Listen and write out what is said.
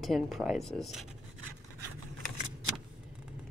10 prizes.